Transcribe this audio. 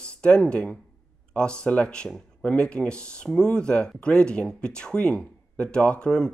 Extending our selection. We're making a smoother gradient between the darker and